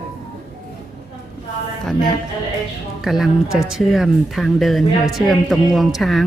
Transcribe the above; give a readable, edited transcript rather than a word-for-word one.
ตอนเนี้ย กำลังจะเชื่อมทางเดินหรือเชื่อมตรงงวงช้าง